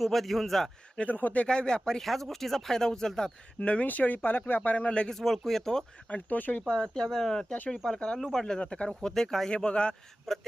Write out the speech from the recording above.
सोबत घेऊन जा, नाहीतर होते काय, व्यापारी ह्याच गोष्टीचा फायदा उचलतात. नवीन शेळीपालक व्यापाऱ्यांना लगेच ओळखू येतो आणि तो त्या शेळीपालकाला लुबाडलं जातं. कारण होते काय, हे बघा, प्रत्येक.